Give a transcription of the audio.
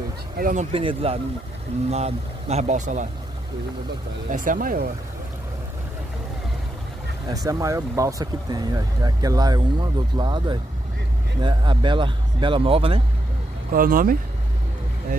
Olha o nome Penedo lá, nas balsas lá. Essa é a maior. Essa é a maior balsa que tem. Aí. Aquela lá é uma, do outro lado. Aí. Né? A Bela, Bela Nova, né? Qual é o nome? É.